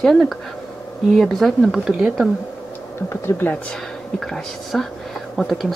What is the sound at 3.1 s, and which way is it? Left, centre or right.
Speech, left.